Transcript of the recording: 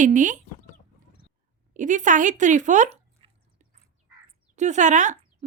దీన్ని. ఇది సాహిత్ 34. చూసారా?